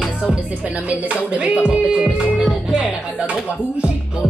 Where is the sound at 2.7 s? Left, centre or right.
Right.